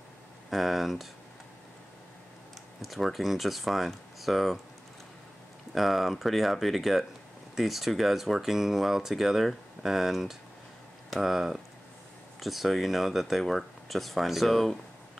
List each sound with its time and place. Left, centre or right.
0.5 s speech: centre
2.8 s speech: centre
5.8 s speech: centre